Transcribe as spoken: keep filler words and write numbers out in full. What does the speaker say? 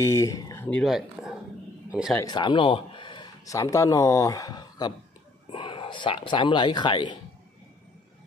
นี่ด้วย ไม่ใช่สามหนอ สามตาหนอกับ สามสามไหลไข่